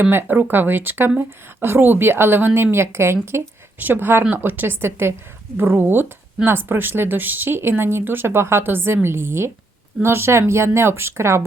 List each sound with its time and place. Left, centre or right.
0.0 s speech: right
3.3 s speech: right